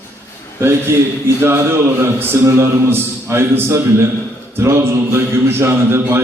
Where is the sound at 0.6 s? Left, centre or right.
Right.